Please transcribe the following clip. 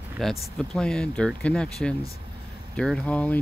That's the plan. Dirt connections, dirt hauling.